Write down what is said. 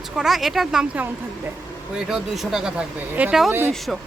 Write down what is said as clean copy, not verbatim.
করা, এটার দাম কেমন থাকবে? এটাও 200 টাকা থাকবে। এটাও 200।